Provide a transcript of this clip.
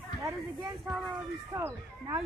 That is against Hammurabi's code. Now.